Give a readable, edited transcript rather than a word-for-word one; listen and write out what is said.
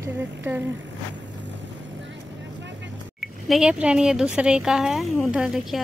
Tractor. देखिए friend ये दूसरे का है, उधर देखिए।